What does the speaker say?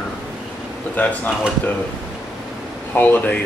But that's not what the holiday